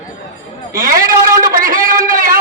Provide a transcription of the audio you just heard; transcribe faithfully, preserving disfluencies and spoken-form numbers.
ఏడవ రౌండ్ పదిహేను వందల.